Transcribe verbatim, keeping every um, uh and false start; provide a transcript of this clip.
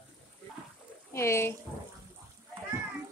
Hey.